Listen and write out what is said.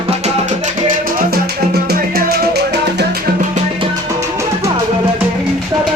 సాగల.